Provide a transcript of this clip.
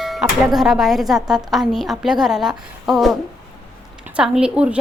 आपल्या घराबाहेर जातात आणि आपल्या घराला चांगली ऊर्जा.